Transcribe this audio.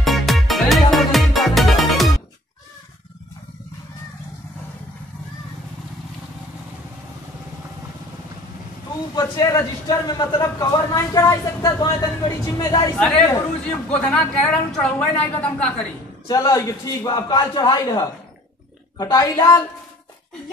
तू बच्चे रजिस्टर में मतलब कवर नहीं चढ़ाई सकता, तो इतनी बड़ी जिम्मेदारी। अरे गुरुजी गोधना कह रहा हूँ चढ़ावा नहीं तो हम का करी। चलो ये ठीक बा, अब काल चढ़ाई रहा। खटाई लाल।